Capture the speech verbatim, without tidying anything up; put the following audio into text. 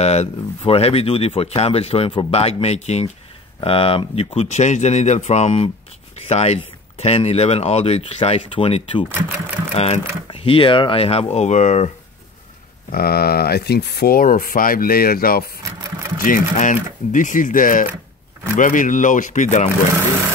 Uh, for heavy duty, for canvas sewing, for bag making. Um, you could change the needle from size ten, eleven all the way to size twenty-two. And here I have over, uh, I think four or five layers of jeans. And this is the very low speed that I'm going.